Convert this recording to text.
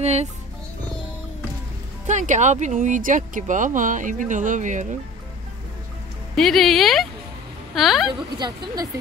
Sanki abin uyuyacak gibi ama emin olamıyorum. Nereye? Ha? Bakacaktım da.